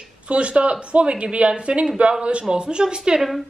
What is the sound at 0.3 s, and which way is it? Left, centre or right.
A woman's voice, right.